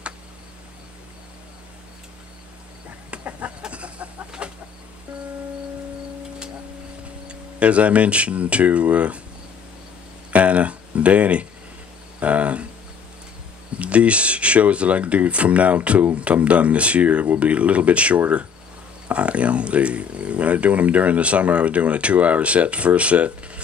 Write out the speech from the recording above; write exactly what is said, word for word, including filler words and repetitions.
As I mentioned to uh, Anna and Danny, uh, these shows that I do from now till I'm done this year will be a little bit shorter. Uh, you know, they, when I was doing them during the summer, I was doing a two-hour set, first set.